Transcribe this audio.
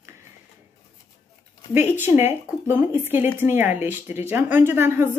Ve içine kuklamın iskeletini yerleştireceğim. Önceden hazır.